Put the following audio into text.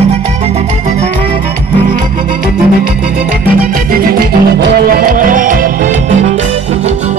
Muévelo, muévelo.